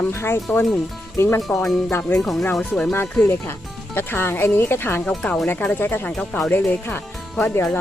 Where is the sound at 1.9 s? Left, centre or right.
Left.